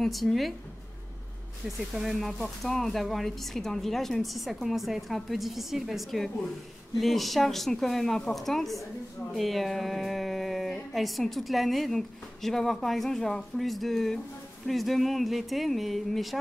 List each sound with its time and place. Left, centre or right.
0.0 s speech: centre
2.0 s speech: centre